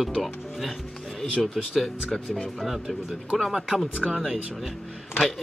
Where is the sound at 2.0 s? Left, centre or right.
Left.